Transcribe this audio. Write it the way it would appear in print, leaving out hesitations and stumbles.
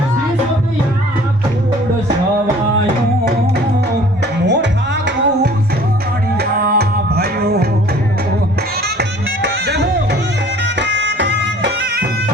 સિસોદિયા કુળ સવાયું, મોઠા કુસણિયા ભયો. જય હો.